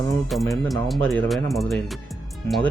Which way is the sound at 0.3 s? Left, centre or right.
Centre.